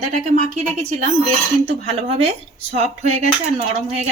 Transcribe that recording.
ময়দাটাকে মাখিয়ে রেখেছিলাম, বেশ কিন্তু ভালোভাবে সফট হয়ে গেছে আর নরম হয়ে গেছে।